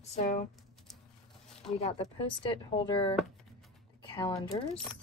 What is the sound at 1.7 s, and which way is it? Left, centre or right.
Speech, centre.